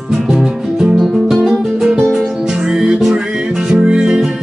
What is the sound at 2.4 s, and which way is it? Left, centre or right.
Music, centre.